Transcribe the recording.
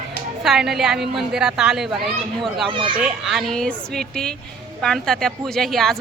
Finally आम्ही मंदिरात आलोय बघा इथं मोरगावमध्ये. आणि स्वीटी पाणता त्या पूजा ही आज.